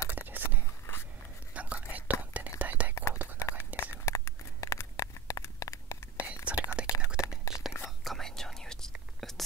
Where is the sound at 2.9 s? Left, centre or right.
Left.